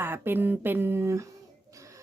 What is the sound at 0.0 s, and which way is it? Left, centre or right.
A woman's voice, right.